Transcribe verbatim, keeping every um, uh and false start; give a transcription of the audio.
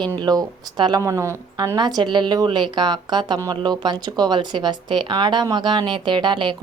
ఇండ్లు, స్థలమును అన్నా చెల్లెళ్ళు లేక అక్కా తమ్ముళ్ళు పంచుకోవలసి వస్తే ఆడ, మగ అనే తేడా లేకుండా.